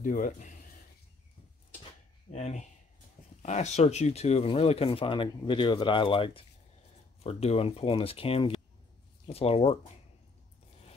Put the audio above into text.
Do it. And I searched YouTube and really couldn't find a video that I liked for pulling this cam gear. That's a lot of work.